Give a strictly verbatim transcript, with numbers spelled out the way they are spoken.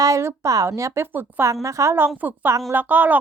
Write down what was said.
ได้หรือเปล่าเนี่ยไปฝึกฟังนะคะ ลองฝึกฟังแล้วก็ลอง